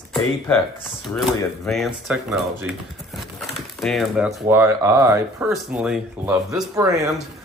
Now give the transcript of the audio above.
Apex, really advanced technology. And that's why I personally love this brand.